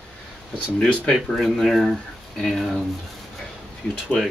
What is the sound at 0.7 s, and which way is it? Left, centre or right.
Speech, left.